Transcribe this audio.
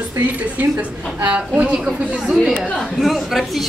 Состоится синтез котиков и безумия. Ну, практически.